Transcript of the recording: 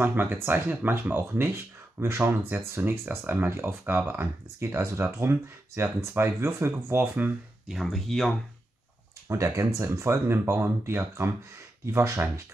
Manchmal gezeichnet, manchmal auch nicht. Und wir schauen uns jetzt zunächst erst einmal die Aufgabe an. Es geht also darum, es werden zwei Würfel geworfen, die haben wir hier, und ergänze im folgenden Baumdiagramm die Wahrscheinlichkeit.